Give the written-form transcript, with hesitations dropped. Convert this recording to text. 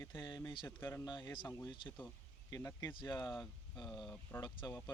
इथे मी शेतकऱ्यांना हे सांगू इच्छितो की नक्कीच या प्रॉडक्टचा वापर.